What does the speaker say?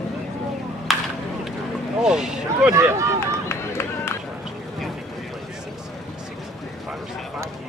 Oh, good hit.